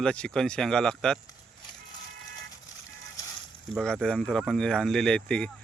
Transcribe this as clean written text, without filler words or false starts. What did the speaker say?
Chicken शेंगा लागतात. बघा, त्याच्यानंतर आपण जे आणलेले आहेत ते.